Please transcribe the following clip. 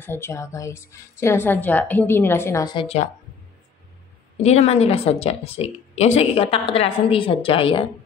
Sadya, guys. Sinasadya, hindi nila sinasadya. Hindi naman nila sadya. Yung psychic attack, kadalasan hindi sadya yan.